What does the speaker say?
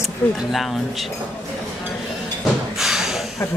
The lounge.